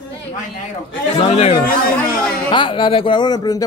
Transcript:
No hay negro. No hay negro. Ah, la decoradora le pregunté.